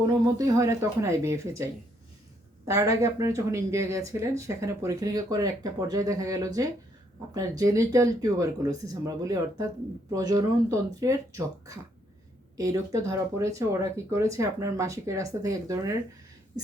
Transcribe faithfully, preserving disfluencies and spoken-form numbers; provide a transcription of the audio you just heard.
কোনো মতেই হয় না, তখন আইভিএফে যাই। তার আগে আপনারা যখন ইন্ডিয়া গেছিলেন, সেখানে পরীক্ষা নিরীক্ষা করার একটা পর্যায়ে দেখা গেল যে আপনার জেনিটাল টিউবারকুলোসিস আমরা বলি, অর্থাৎ প্রজননতন্ত্রের যক্ষা, এই রোগটা ধরা পড়েছে। ওরা কি করেছে, আপনার মাসিকের রাস্তা থেকে এক ধরনের